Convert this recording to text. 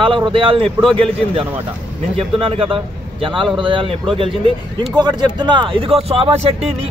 జనాల హృదయాలను ఎప్పుడో గెలిచింది అనమాట. నేను చెప్తున్నాను కదా, జనాల హృదయాలను ఎప్పుడో గెలిచింది. ఇంకొకటి చెప్తున్నా, ఇదిగో శోభా శెట్టి, నీ